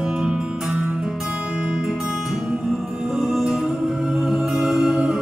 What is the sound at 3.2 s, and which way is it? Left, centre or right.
Music, centre.